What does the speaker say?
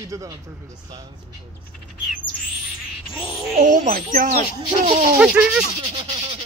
You did that on purpose. The silence before the storm. Oh my god! No!